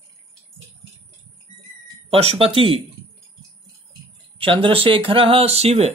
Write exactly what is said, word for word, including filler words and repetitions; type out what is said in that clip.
Pashupati Chandrashekhar Shiva.